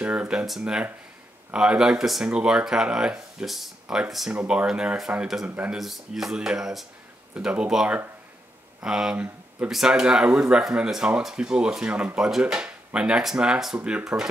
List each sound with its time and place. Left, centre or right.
0.0 s speech: centre
3.8 s speech: centre
7.3 s speech: centre